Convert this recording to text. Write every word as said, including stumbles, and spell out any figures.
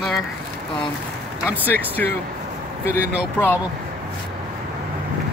There. Um, I'm six two, fit in no problem.